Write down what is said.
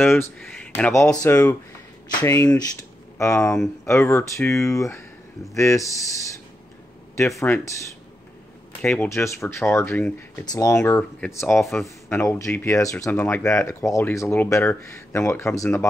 Those. And I've also changed over to this different cable just for charging. It's longer, it's off of an old GPS or something like that. The quality is a little better than what comes in the box.